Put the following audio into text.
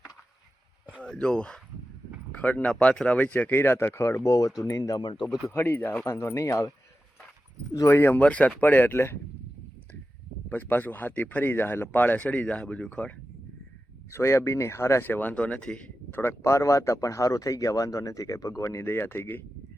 જો ખડના પાથરા વચ્ચે કર્યા હતા, ખડ બહુ હતું નિંદામણ, તો બધું હળી જાય, વાંધો નહીં આવે. જો એમ વરસાદ પડે એટલે પછી પાછું હાથી ફરી જાય, એટલે પાળે સડી જાય બધું ખડ. સોયાબીન સારા છે, વાંધો નથી. થોડાક પારવા હતા પણ સારું થઈ ગયા, વાંધો નથી, કંઈ ભગવાનની દયા થઈ ગઈ.